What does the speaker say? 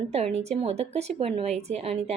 तळणीचे मोदक कसे बनवायचे आणि.